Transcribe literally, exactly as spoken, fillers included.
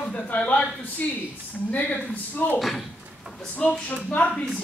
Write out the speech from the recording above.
That I like to see. It's negative slope. The slope should not be zero.